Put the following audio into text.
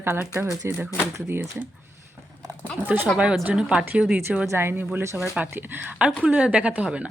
কালারটা হয়েছে, দেখো জুতো দিয়েছে। তো সবাই ওর জন্য পাঠিয়েও দিয়েছে, ও যায়নি বলে সবাই পাঠিয়ে, আর খুলে দেখাতে হবে না।